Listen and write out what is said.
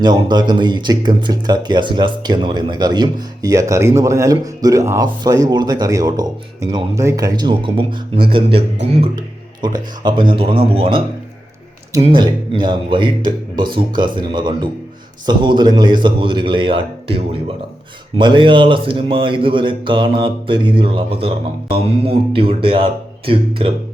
ഞാൻ ഉണ്ടാക്കുന്ന ഈ ചിക്കൻ സിൽക്കാക്കിയ സുലാസ്കിയ എന്ന് പറയുന്ന കറിയും, ഈ കറി എന്ന് പറഞ്ഞാലും ഇതൊരു ഹാഫ് ഫ്രൈ പോലത്തെ കറിയാണ് കേട്ടോ. നിങ്ങൾ ഉണ്ടാക്കി കഴിച്ച് നോക്കുമ്പം നിങ്ങൾക്കതിന്റെ ഗും കിട്ടും. ഓട്ടെ, അപ്പം ഞാൻ തുടങ്ങാൻ പോവാണ്. ഇന്നലെ ഞാൻ വൈകിട്ട് ബസൂക്ക സിനിമ കണ്ടു. സഹോദരങ്ങളെ സഹോദരികളെ, അടിപൊളി പടം. മലയാള സിനിമ ഇതുവരെ കാണാത്ത രീതിയിലുള്ള അവതരണം. മമ്മൂട്ടിയുടെ അത്യുഗ്ര.